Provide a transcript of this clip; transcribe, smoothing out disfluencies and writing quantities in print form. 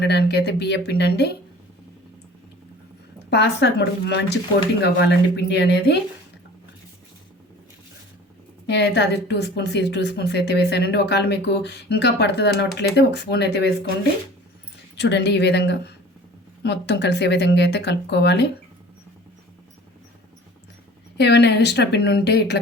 ఉండడానికి అయితే బియ్య పిండి అండి. పాస్తాకు మటుకు మంచి కోటింగ్ అవ్వాలండి పిండి అనేది. నేనైతే అది 2 స్పూన్స్, ఇది 2 స్పూన్స్ అయితే వేసానండి. ఒకవేళ మీకు ఇంకా పడుతుంది అన్నట్లయితే ఒక స్పూన్ అయితే వేసుకోండి. చూడండి, ఈ విధంగా మొత్తం కలిసే విధంగా అయితే కలుపుకోవాలి. ఏమైనా ఎక్స్ట్రా పిండి ఉంటే ఇట్లా.